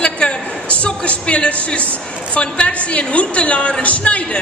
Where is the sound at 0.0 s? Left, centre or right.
Left.